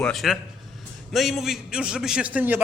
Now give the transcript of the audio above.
się. No i mówi, już żeby się z tym nie